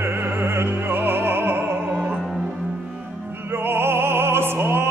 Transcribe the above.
(no speech)